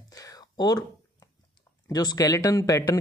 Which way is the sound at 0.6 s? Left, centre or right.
Left.